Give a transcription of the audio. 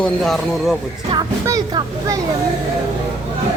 வந்து 600 ரூவா போச்சு. கப்பல் கப்பல்.